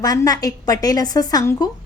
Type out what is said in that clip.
सर्वांना एक पटेल असं सांगू?